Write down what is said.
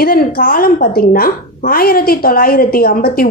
இதன் காலம் பார்த்தீங்கன்னா 1951.